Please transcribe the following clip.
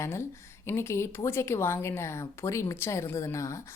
Channel. இன்றைக்கி பூஜைக்கு வாங்கின பொரி மிச்சம் இருந்ததுன்னா